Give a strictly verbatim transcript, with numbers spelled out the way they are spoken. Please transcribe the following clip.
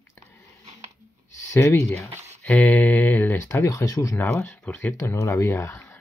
Sevilla. El Estadio Jesús Navas, por cierto, no lo había,